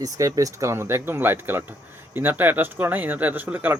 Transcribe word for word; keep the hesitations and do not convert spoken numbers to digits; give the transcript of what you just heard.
Sky paste colour মধ্যে, একদম light কালারটা। ইনারটা অ্যাটাচ করা নাই, ইনারটা অ্যাটাচ করলে কালার।